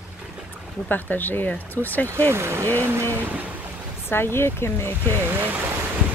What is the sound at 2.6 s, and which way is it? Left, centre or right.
Speech, left.